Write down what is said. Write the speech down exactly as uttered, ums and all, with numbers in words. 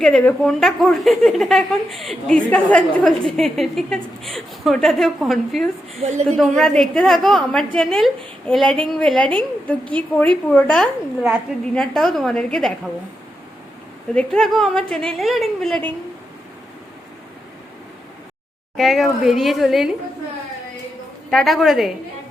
দেবে, কোনটা করবে সেটা এখন ডিসকাশন চলছে, ঠিক আছে? ওটাতেও কনফিউজ। তো তোমরা দেখতে থাকো আমার চ্যানেল এলাডিং ভেলাডিং। তো কি করি পুরোটা, রাতের ডিনারটাও তোমাদেরকে দেখাবো। তো দেখতে থাকো আমার চ্যানেল এলাডিং ভেলাডিং। একা একা বেরিয়ে চলে এলি, টাটা করে দে।